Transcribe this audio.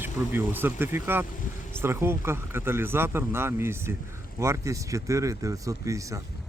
Пробігу. Сертифікат, страховка, каталізатор на місці. Вартість 4950.